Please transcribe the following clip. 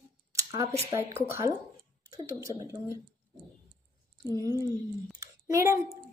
आप इस बाइट को खा लो, फिर तुमसे मिलूंगी। मैडम।